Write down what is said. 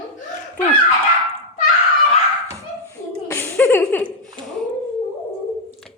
Dur.